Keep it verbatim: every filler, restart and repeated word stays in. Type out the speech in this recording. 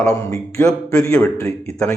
மிகப்பெரிய வெற்றி. இத்தனை.